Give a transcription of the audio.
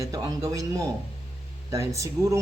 Ito ang gawin mo dahil siguro.